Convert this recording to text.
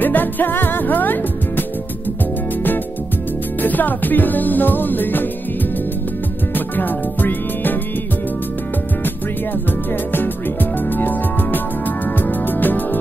In that time, you started feeling lonely, but kind of free, free as a jazz breeze. Yes.